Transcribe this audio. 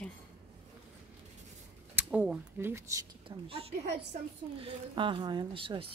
О, лифчики там еще. Опять Samsung. Ага, я нашла.